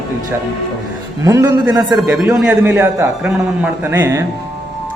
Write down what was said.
ವಿಚಾರ ಮಾಡ್ತಾರೆ. ಮುಂದೊಂದು ದಿನ ಸರ್, ಬೆಬಿಲೋನಿಯಾದ ಮೇಲೆ ಆತ ಆಕ್ರಮಣವನ್ನು ಮಾಡ್ತಾನೆ.